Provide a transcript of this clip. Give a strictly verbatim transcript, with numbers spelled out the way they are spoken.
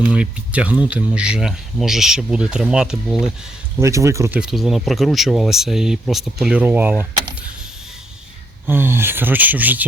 Думаю, підтягнути, може, може ще буде тримати, бо ле- ледь викрутив, тут воно прокручувалося і просто полірувало. Ой, коротше, в житті.